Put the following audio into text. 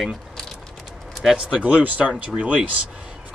That's the glue starting to release.